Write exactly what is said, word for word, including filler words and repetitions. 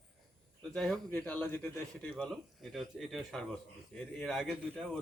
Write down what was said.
তো যাই হোক, যেটা আল্লাহ যেটা দেয় সেটাই ভালো। এটা হচ্ছে, এটা ষাঁড় বাছুর দিচ্ছে। এর এর আগে দুইটা।